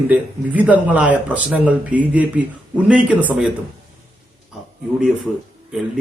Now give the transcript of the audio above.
വിവിധങ്ങളായ പ്രശ്നങ്ങൾ BJP ഉന്നയിക്കുന്ന സമയത്തും UDF LDF.